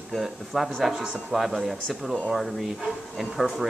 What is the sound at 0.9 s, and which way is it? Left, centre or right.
Speech, centre.